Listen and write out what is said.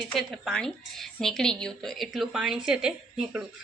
છે તે પાણી નીકળી ગયું. તો એટલું પાણી છે તે નીકળ્યું.